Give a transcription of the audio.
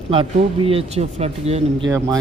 2 BH ಫ್ಲಾಟ್ಗೆ ನಿಮಗೆ.